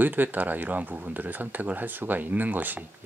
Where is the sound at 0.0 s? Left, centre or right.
Right.